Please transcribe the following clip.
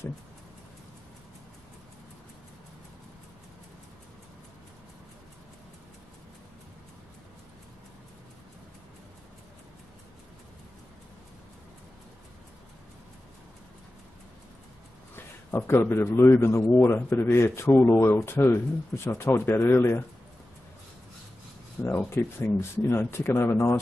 I've got a bit of lube in the water, a bit of air tool oil too, which I told you about earlier. That will keep things, you know, ticking over nicely.